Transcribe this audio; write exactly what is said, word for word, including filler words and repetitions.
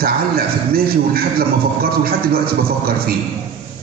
تعلق في دماغي ولحد لما فكرت ولحد دلوقتي بفكر فيه.